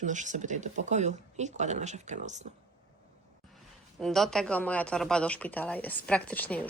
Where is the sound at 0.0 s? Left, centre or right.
Right.